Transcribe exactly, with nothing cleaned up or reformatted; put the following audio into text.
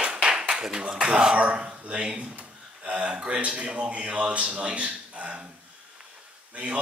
An Cathair linn. Uh, great to be among you all tonight. Um,